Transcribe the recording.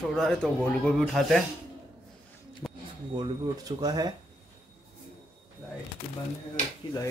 हो रहा है तो गोलू को भी उठाते हैं। गोलू भी उठ चुका है, लाइट भी बंद है उसकी लाइट।